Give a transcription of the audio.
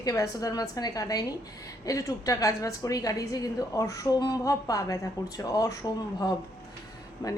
ব্যস্ততার মাঝখানে কাটাইনি, একটু টুকটাক কাজ বাজ করেই কাটিয়েছি, কিন্তু অসম্ভব পা ব্যথা করছে, অসম্ভব। মানে।